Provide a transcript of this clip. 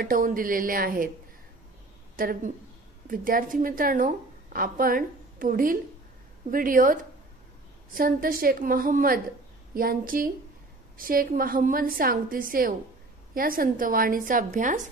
पटवून दिलेले आहेत. तर विद्यार्थी मित्रांनो, आपण पुढील व्हिडिओत संत शेख मोहम्मद यांची शेख मोहम्मद सांगती सेव या संतवाणीचा अभ्यास.